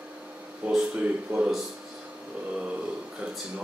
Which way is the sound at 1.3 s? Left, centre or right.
Right.